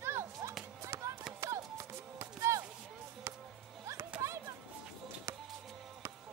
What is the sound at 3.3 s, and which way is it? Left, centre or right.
Music, right.